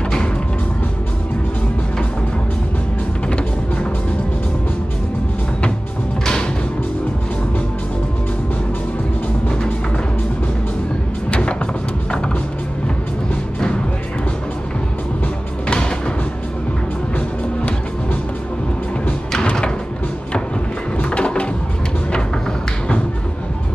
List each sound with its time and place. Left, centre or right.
11.2 s vehicle: left
19.4 s music: left
21.0 s a sound: left